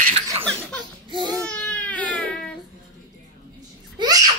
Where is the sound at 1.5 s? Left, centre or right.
Centre.